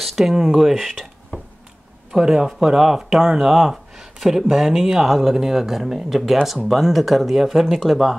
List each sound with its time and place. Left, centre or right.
0.0 s speech: centre
2.1 s speech: centre
5.0 s speech: centre